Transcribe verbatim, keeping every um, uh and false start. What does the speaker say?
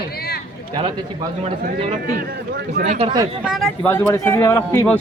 त्याला त्याची बाजू माडे सरी द्यावी लागती. तसं नाही करतायत, ती बाजू माडे सरी द्यावी लागती.